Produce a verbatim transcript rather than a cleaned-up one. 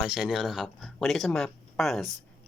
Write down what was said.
Channel นะครับ วันนี้ก็จะมาเปิด